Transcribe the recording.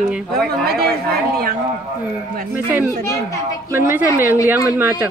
แล้วมันไม่ได้ใช่เลี้ยง เหมือน ไม่ใช่ มันไม่ใช่แมงเลี้ยงมันมาจาก